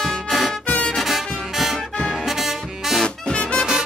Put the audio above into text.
(no speech)